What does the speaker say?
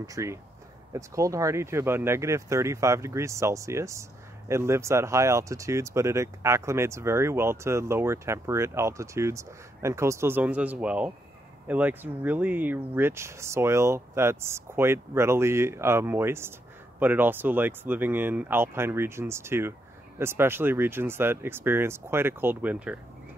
Tree. It's cold hardy to about negative 35 degrees Celsius. It lives at high altitudes, but it acclimates very well to lower temperate altitudes and coastal zones as well. It likes really rich soil that's quite readily moist, but it also likes living in alpine regions too, especially regions that experience quite a cold winter.